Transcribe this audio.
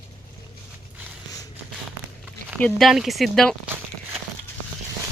యుద్ధానికి సిద్ధం.